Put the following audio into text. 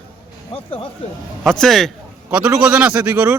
হচ্ছে। কতটুকু ওজন আছে দুই গরুর?